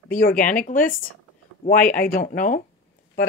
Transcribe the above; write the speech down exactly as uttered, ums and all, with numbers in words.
the organic list. Why, I don't know. But